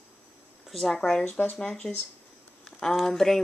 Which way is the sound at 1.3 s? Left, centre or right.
Left.